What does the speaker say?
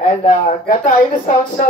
And గత 5 సంవత్సరాలు.